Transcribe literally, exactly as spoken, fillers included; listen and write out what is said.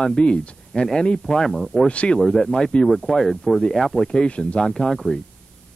Beads and any primer or sealer that might be required for the applications on concrete.